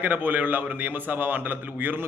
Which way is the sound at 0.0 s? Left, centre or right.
Right.